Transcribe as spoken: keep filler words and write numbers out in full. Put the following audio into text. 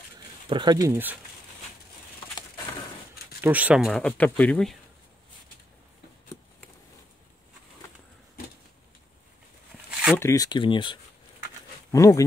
Проходи низ. То же самое, оттопыривай. От риски вниз. Много.